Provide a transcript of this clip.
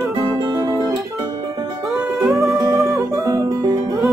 (no speech)